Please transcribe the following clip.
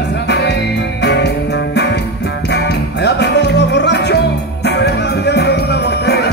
Allá para todos los borrachos, se llama Diablo una botella.